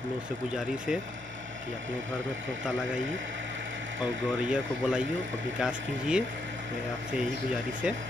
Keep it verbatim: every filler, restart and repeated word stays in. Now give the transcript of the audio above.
लोग से गुजारिश है कि अपने घर में पोता लगाइए और गौरैया को बुलाइए और विकास कीजिए। मैं आपसे यही गुजारिश है।